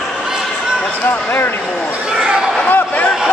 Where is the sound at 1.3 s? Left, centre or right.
Left.